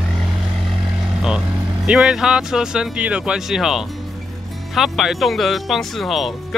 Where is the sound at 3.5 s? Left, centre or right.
Centre.